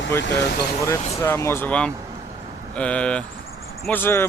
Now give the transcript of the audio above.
Спробуйте договоритися, може вам. Може.